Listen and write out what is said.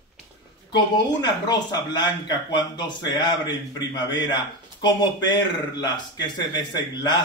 Como una rosa blanca cuando se abre en primavera, como perlas que se desenlazan.